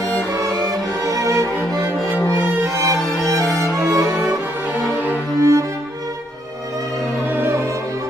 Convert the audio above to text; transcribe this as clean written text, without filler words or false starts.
(no speech)